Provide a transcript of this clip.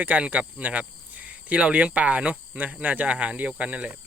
กันกับนะครับ ที่เราเลี้ยงปลาเนาะนะน่าจะอาหารเดียวกันนั่นแหละ